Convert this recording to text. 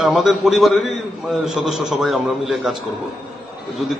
আমাদের পরিবারেরই সদস্য সবাই আমরা মিলে কাজ করব। যদি।